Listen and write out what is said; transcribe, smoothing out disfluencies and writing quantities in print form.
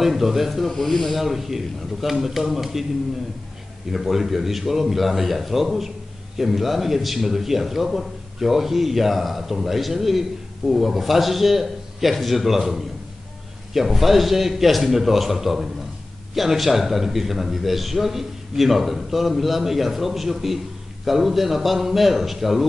Είναι το δεύτερο πολύ μεγάλο εγχείρημα. Να το κάνουμε τώρα με αυτή την... Είναι πολύ πιο δύσκολο, μιλάμε για ανθρώπους και μιλάμε για τη συμμετοχή ανθρώπων και όχι για τον Καΐσαρη που αποφάσιζε και έχτιζε το λατομείο. Και αποφάσιζε και έστεινε το ασφαλτόμειγμα. Και ανεξάρτητα αν υπήρχαν αντιθέσεις ή όχι, γινόταν. Τώρα μιλάμε για ανθρώπους οι οποίοι καλούνται να πάρουν μέρος, καλούνται.